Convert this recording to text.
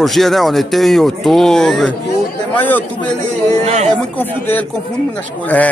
Né, Oni? Tem YouTube. Mas o YouTube ele é muito confundido, ele confunde muitas coisas.